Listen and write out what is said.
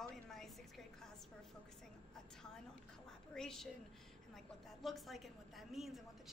In my sixth grade class, we're focusing a ton on collaboration and like what that looks like and what that means and what the